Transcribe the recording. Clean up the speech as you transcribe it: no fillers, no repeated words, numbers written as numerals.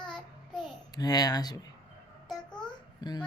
হ্যাঁ, আসবে। হুম।